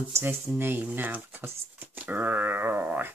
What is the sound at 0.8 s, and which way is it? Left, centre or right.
Speech, right.